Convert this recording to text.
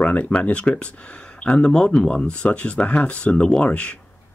Quranic manuscripts and the modern ones such as the Hafs and the Warsh.